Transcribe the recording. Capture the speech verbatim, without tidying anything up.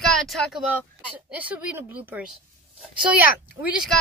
Gotta talk about, this will be in the bloopers. So yeah, we just got.